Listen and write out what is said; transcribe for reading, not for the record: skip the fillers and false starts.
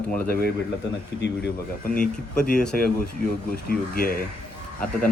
तुम्हाला जर वेळ भेटला तर नक्की ती व्हिडिओ बघा. पण हे कितपत हे सगळ्या गोष्टी योग्य आहे? आता त्यांना.